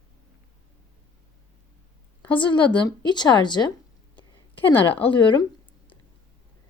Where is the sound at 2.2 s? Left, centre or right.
Centre.